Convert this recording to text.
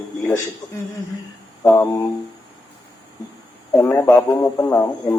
Dealership. MA Babu Mooppan എന്നാണ്.